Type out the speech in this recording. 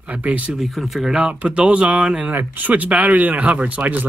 I basically couldn't figure it out. Put those on, and I switched batteries and I hovered. So I just